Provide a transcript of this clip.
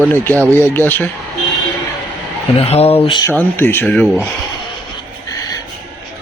નહીં ક્યાં વયા ગયા છે અને હાવ શાંતિ છે, જુઓ.